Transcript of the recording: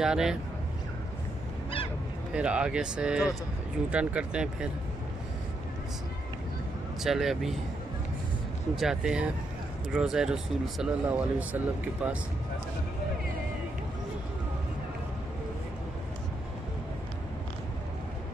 जा रहे हैं, फिर आगे से यू टर्न करते हैं, फिर चले अभी जाते हैं रोज़ा रसूल सल्लल्लाहु अलैहि वसल्लम के पास।